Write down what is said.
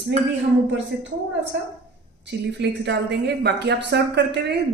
इसमें भी हम ऊपर से थोड़ा सा चिली फ्लेक्स डाल देंगे। बाकी आप सर्व करते हुए।